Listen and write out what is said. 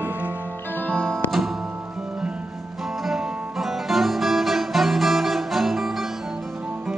(no speech)